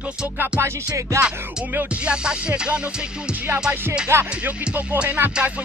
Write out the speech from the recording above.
Eu sou capaz de enxergar. O meu dia tá chegando, eu sei que um dia vai chegar. Eu que tô correndo atrás, foi.